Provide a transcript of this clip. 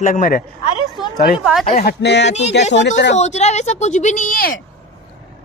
लग मेरे। अरे सुन मेरी बात, अरे हटने यार, तू क्या सोने तेरा सोच रहा है वैसा कुछ भी नहीं है।